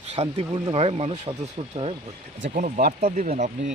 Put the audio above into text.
শান্তিপূর্ণভাবে মানুষ স্বতঃস্ফূর্তভাবে ভোট দেবে। আচ্ছা, কোনো বার্তা দিবেন আপনি?